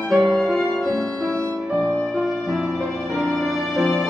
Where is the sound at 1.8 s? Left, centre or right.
Centre.